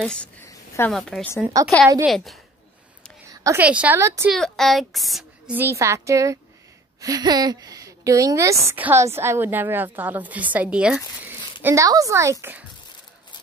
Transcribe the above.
This from a person. Okay, I did. Okay, shout out to XZ Factor for doing this, because I would never have thought of this idea. And that was like